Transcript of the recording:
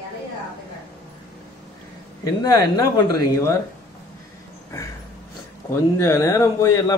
என்ன என்ன பண்றீங்க பாரு. கொஞ்ச நேரம் போய் எல்லாம்.